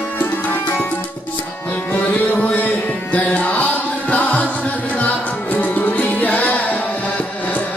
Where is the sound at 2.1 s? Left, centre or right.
Left.